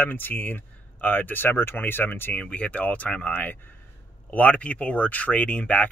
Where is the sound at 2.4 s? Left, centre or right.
Left.